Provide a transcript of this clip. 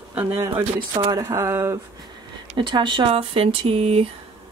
And then over this side I have Natasha, Fenty,